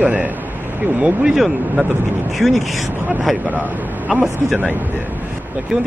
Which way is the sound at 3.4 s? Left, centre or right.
Right.